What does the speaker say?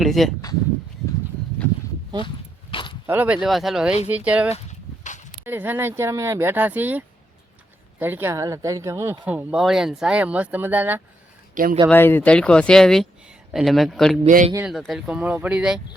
છે. હું હલો ભાઈ, દવા ચાલુ રહી છે અત્યારે. હવે છે ને અત્યારે અમે અહીંયા બેઠા છીએ તડકે. હાલ તડકે હું બાવળિયાની સાહેબ મસ્ત મજાના, કેમ કે ભાઈ તડકો છે હજી, એટલે મેં ઘડીક બે છીએ ને તો તડકો મોળો પડી જાય.